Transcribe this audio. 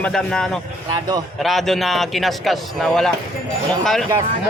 Madam na ano, Rado. Rado na kinaskas na wala. Mukha,